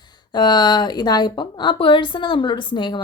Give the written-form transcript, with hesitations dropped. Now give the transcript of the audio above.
ഇതായപ്പം ആ പേഴ്സണ് നമ്മളോട് സ്നേഹം.